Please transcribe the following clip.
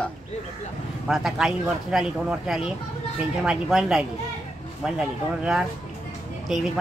पण आता काही वर्ष झाली, 2 वर्ष झाली, पेन्शन माझी बंद झाली, बंद झाली 2023.